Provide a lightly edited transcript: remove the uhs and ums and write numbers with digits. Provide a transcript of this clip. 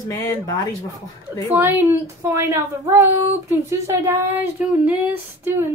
Man, bodies were flying out the rope, doing suicide dives, doing this, doing